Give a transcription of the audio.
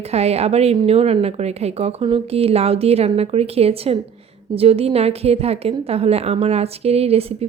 খাই, আবার এমনিও রান্না করে খাই। কখনো কি লাউ দিয়ে রান্না করে খেয়েছেন? যদি না খেয়ে থাকেন তাহলে আমার আজকের এই রেসিপি।